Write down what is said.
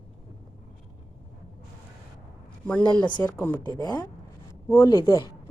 ಮಣ್ಣೆಲ್ಲ ಸೇರ್ಕೊಂಬಿಟ್ಟಿದೆ, ಹೋಲಿದೆ.